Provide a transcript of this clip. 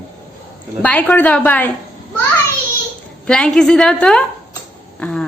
By করে দাও, by. Flying kiss দাও তো।